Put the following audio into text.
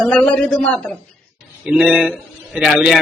എന്നുള്ളൊരു ഇത് മാത്രം. ഇന്ന് രാവിലെ.